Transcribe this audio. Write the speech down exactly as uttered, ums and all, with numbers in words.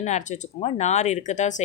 அரைச்சி வச்சுக்கோங்க. நார் இருக்க தான்.